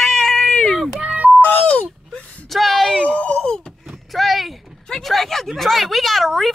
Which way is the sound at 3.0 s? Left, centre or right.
Left.